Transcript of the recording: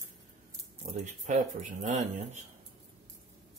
With these peppers and onions.